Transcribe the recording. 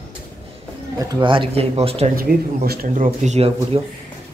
ଏଠୁ ବାହାରିକି ଯାଇ ବସ୍ ଷ୍ଟାଣ୍ଡ ଯିବି, ବସ୍ ଷ୍ଟାଣ୍ଡରୁ ଅଫିସ୍ ଯିବାକୁ ପଡ଼ିବ।